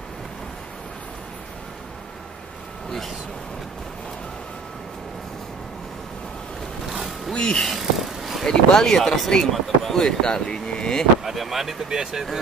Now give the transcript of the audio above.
Wih. Wih, kayak di Bali ya terasering. Wih, kalinya. Ada yang mandi tuh biasa itu.